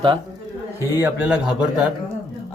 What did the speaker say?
आता ही आपल्याला घाबरतात.